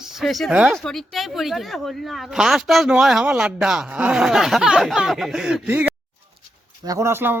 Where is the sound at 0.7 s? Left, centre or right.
Centre.